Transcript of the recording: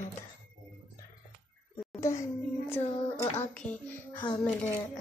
Okay, هعمل.